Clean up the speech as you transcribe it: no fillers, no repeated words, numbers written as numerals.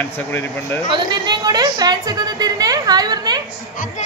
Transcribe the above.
കൂടെ ഇരിപ്പുണ്ട്. ഒന്ന് തിരിഞ്ഞേ ഇങ്ങോട്ട്, ഫാൻസ് ഒക്കെ ഒന്ന് തിരിഞ്ഞേ, ഹായ് പറഞ്ഞേ.